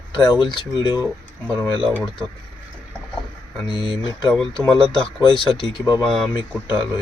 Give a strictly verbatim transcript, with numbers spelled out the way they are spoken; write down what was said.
ट्रॅव्हलचे video बनवायला आवडतात आणि मी ट्रॅव्हल तुम्हाला दाखवायसाठी की बाबा आम्ही कुठं आलो.